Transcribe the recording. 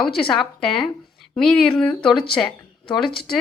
அவிச்சு சாப்பிட்டேன். மீதி இருந்தது தொளிச்சேன். தொளிச்சிட்டு.